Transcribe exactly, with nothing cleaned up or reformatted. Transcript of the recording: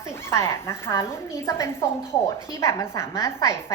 สิบแปด นะคะ รุ่นนี้จะเป็นทรงโถที่แบบมันสามารถใส่แฟ